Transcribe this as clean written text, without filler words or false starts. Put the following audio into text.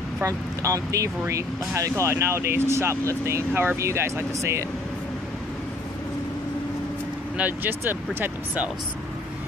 From thievery, how they call it nowadays, shoplifting, however you guys like to say it. No, just to protect themselves.